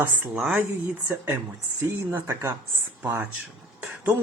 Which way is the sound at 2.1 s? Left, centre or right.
Right.